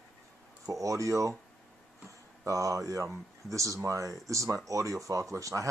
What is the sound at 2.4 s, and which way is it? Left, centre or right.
Speech, right.